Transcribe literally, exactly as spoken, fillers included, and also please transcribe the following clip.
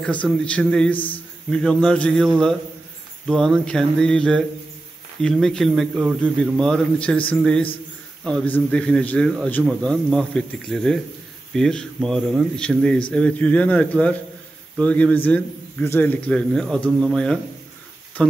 Arkasının içindeyiz. Milyonlarca yılla doğanın kendiyle ilmek ilmek ördüğü bir mağaranın içerisindeyiz. Ama bizim definecilerin acımadan mahvettikleri bir mağaranın içindeyiz. Evet, yürüyen ayaklar bölgemizin güzelliklerini adımlamaya.